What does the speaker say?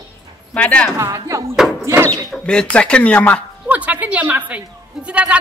Madam. Ade a woyi deɛ ɛfɛ. Mekyɛke nneɛma. Wo kyɛke nneɛma sɛn? Nti dada.